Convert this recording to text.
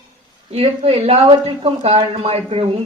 இதற்கு எல்லாவற்றிற்கும் காரணமாக இருக்கிற.